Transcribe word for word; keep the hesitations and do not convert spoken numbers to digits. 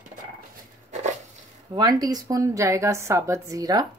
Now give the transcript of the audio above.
One teaspoon जाएगा साबुत ज़ीरा।